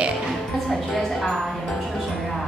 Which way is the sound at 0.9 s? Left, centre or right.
Centre.